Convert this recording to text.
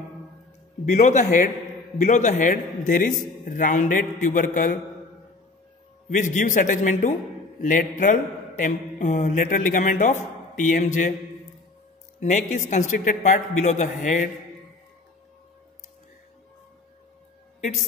Below the head there is rounded tubercle which gives attachment to lateral ligament of TMJ. Neck is constricted part below the head. Its